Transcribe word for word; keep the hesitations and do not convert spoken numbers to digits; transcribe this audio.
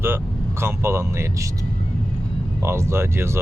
Da kamp alanına yetiştim. Az daha ceza.